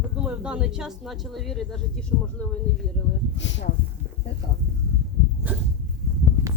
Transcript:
Думаю, в даний час почали вірити навіть ті, що, можливо, і не вірили. Так, це так.